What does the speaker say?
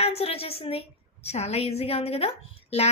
Answer వచ్చేసింది. చాలా ఈజీగా ఉంది కదా.